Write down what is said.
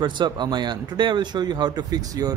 What's up, I'm Ayan. Today I will show you how to fix your